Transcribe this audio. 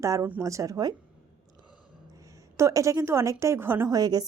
দারুণ মজার হয়। তো এটা কিন্তু অনেকটাই ঘন হয়ে গেছে।